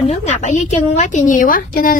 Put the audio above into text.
Nước ngập ở dưới chân quá trời nhiều á, cho nên.